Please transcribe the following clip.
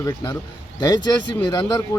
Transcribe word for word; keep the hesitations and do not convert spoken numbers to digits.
పెట్టినారు. దయచేసి మీరందరూ కూడా.